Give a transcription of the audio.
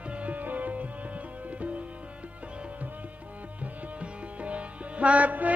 हक।